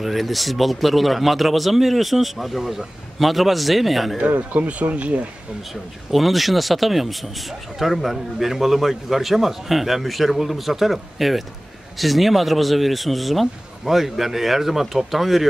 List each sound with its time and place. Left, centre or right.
0.0 s a man's voice: centre
4.3 s speech: right
6.1 s a man's voice: centre